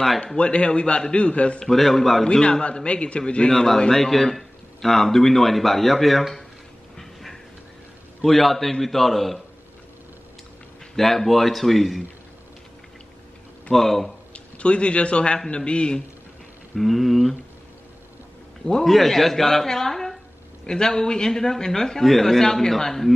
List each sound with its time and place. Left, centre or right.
0.4 s a man's voice: left
1.6 s a man's voice: centre
2.2 s a man's voice: left
3.5 s a man's voice: centre
7.0 s a sound: centre
8.2 s a man's voice: centre
11.0 s a man's voice: centre
13.7 s a man's voice: centre
14.3 s a man's voice: left
16.7 s a man's voice: centre
18.9 s a man's voice: centre
20.6 s a man's voice: centre